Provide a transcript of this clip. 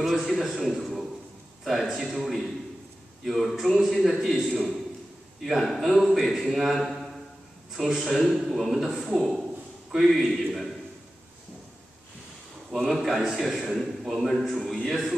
罗西的圣徒，在基督里有忠心的弟兄，愿恩惠平安从神我们的父归于你们。我们感谢神，我们主耶稣。